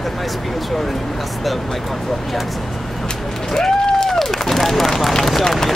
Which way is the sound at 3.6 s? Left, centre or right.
Centre.